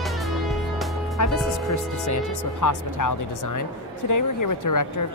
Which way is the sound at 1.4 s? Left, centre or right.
Left.